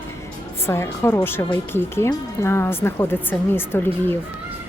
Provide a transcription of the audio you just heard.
Це хороше Вайкікі, знаходиться місто Львів.